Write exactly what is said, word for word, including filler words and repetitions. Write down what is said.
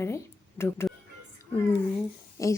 ঢুক এই।